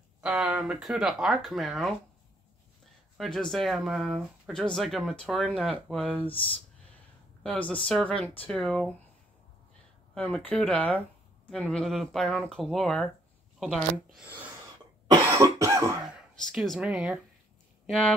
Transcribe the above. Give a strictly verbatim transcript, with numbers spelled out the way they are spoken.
Uh, Makuta Ahkmou, which is a um, uh, which was like a Matoran that was that was a servant to uh, Makuta in the Bionicle lore. Hold on. Excuse me. Yeah,